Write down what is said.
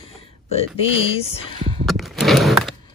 But these